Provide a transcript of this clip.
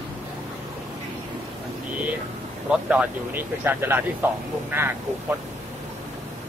วันนี้รถจอดอยู่นี่คือชานชาลาที่2มุ่งหน้าคูคต